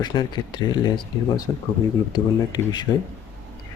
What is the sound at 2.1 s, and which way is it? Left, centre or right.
Speech, centre.